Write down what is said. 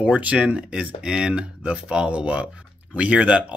Fortune is in the follow-up. We hear that